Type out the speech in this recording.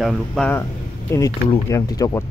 Jangan lupa ini dulu yang dicopot.